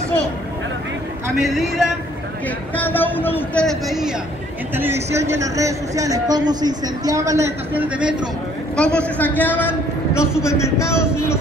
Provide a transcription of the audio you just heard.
A medida que cada uno de ustedes veía en televisión y en las redes sociales cómo se incendiaban las estaciones de metro, cómo se saqueaban los supermercados y los